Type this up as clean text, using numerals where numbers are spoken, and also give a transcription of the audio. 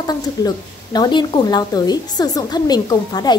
Tăng thực lực, nó điên cuồng lao tới, sử dụng thân mình công phá đại.